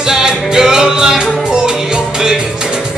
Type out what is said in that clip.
Girl, like a your face.